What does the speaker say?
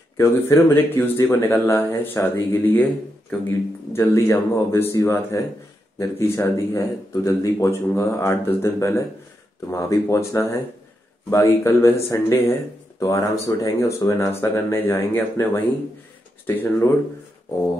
क्योंकि फिर मुझे ट्यूसडे को निकलना है शादी के लिए, क्योंकि जल्दी जाऊंगा, ऑब्वियस सी बात है, घर की शादी है तो जल्दी पहुंचूंगा 8-10 दिन पहले, तो वहां भी पहुंचना है। बाकी कल वैसे संडे है तो आराम से उठेंगे और सुबह नाश्ता करने जाएंगे अपने वहीं स्टेशन रोड। और।